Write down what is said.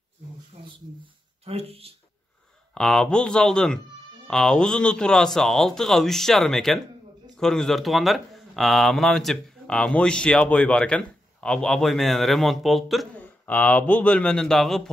Бул залдын узуну туурасы 6га 3,5 экен. Көрүңүздөр, туугандар. Мына мынтип моющий обой бар экен. Обой менен ремонт болуптур. Бул бөлмөнүн дагы.